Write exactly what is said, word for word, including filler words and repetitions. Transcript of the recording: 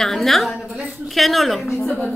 נענה? כן או לא?